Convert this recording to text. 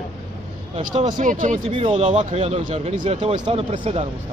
Šta vas je uopće motiviralo da ovakav jedan događaj organizirate? Ovo je stvarno presedan u Mostaru.